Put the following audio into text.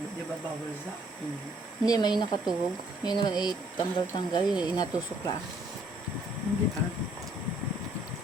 Di ba bawal sa akin yun? Hindi man yung nakatuhog. Yun naman ay tanggal-tanggal. Yun ay inatusok lang. Hindi ah.